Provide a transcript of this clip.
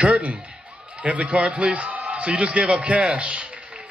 Curtin. You have the card, please? So you just gave up cash.